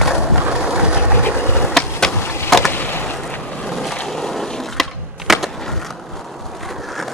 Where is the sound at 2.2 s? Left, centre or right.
Left.